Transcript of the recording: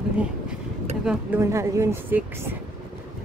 Nag-McDonald yun 6.